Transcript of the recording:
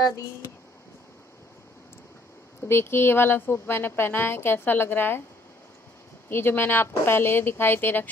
दी। तो देखिए ये वाला सूट मैंने पहना है, कैसा लग रहा है। ये जो मैंने आपको पहले दिखाई थे।